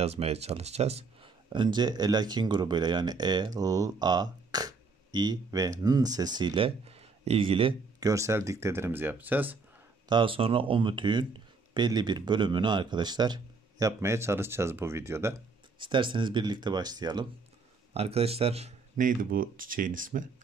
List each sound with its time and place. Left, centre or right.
0.0 s speech: centre